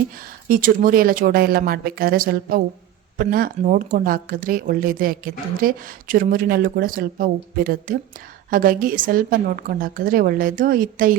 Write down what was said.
ಈ ಚುರುಮುರಿ ಎಲ್ಲ ಚೂಡ ಎಲ್ಲ ಮಾಡಬೇಕಾದ್ರೆ ಸ್ವಲ್ಪ ಉಪ್ಪನ್ನ ನೋಡ್ಕೊಂಡು ಹಾಕಿದ್ರೆ ಒಳ್ಳೆಯದು. ಯಾಕೆಂತಂದರೆ ಚುರುಮುರಿನಲ್ಲೂ ಕೂಡ ಸ್ವಲ್ಪ ಉಪ್ಪಿರುತ್ತೆ, ಹಾಗಾಗಿ ಸ್ವಲ್ಪ ನೋಡ್ಕೊಂಡು ಹಾಕಿದ್ರೆ ಒಳ್ಳೆಯದು. ಇತ್ತ.